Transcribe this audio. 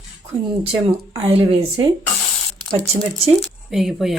కొంచెము ఆయిల్ వేసి పచ్చిమిర్చి వేగిపోయాయి.